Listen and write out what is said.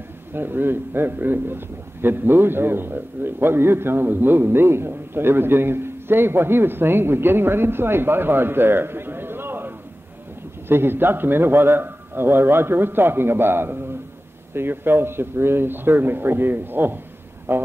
That really moves me. It moves you. Really. What were you telling was moving me. It was getting, see, what he was saying was getting right inside my heart there. See, he's documented what Roger was talking about. So your fellowship really stirred me for years. Oh.